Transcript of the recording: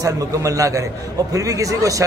साल मुकम्मल ना करे और फिर भी किसी को।